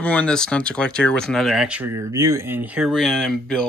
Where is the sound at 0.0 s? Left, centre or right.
Centre.